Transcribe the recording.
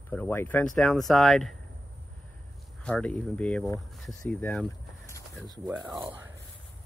Put a white fence down the side. Hard to even be able to see them as well.